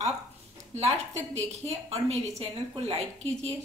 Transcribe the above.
आप लास्ट तक देखिए और मेरे चैनल को लाइक कीजिए,